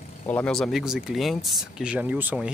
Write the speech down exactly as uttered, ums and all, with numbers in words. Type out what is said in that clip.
Olá, meus amigos e clientes, aqui Janilson Henrique.